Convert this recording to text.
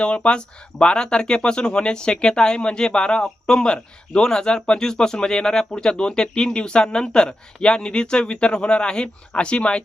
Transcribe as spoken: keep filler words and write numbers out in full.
जवळपास बारा तारखेपासून होण्याची शक्यता आहे. म्हणजे बारा ऑक्टोबर दोन हजार पंचवीस पासून, म्हणजे येणाऱ्या पुढच्या दोन ते तीन दिवसानंतर या निधीचं वितरण होणार आहे, अशी माहिती.